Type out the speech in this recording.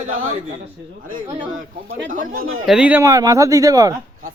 এদিক দিয়ে মার, মাথার দিক দিয়ে কর।